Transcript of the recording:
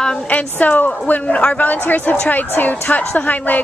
And so when our volunteers have tried to touch the hind leg